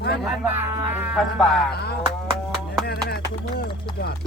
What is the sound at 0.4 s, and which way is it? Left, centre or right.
Speech, centre.